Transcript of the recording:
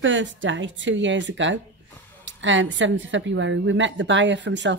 Birthday 2 years ago, 7th of February, we met the buyer from Self.